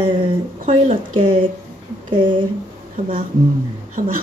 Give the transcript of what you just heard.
規律嘅係咪啊？嗯。係咪啊？